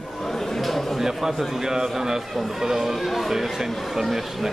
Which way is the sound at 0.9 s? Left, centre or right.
Centre.